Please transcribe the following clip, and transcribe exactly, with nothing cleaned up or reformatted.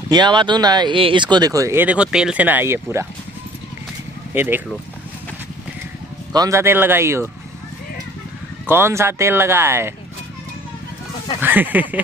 यह बात हूँ ना, ये इसको देखो, ये देखो तेल से ना आई है पूरा, ये देख लो। कौन सा तेल लगाई हो, कौन सा तेल लगा है?